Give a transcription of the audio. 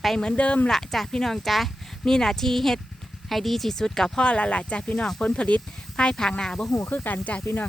ไปเหมือนเดิมละจ้ะพี่น้องจ้ามีหน้าที่เฮ็ดให้ดีที่สุดก็พอละล่ะจ้ะพี่น้องผลผลิตภายภาคหน้าบ่ฮู้คือกันจ้ะพี่น้อง